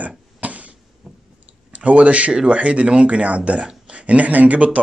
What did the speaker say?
هو ده الشيء الوحيد اللي ممكن يعدلها، ان إحنا نجيب.